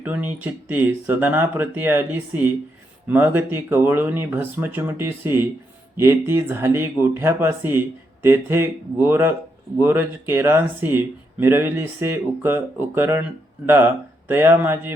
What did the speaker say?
पेटुनी चित्ती सदनाप्रती आलीसी. मग ती कवळूनी भस्म चिमुटीसी येती झाली गोठ्यापासी. तेथे गोरजकेरांसी मिरविलीसे उकरंडा. तया माझी.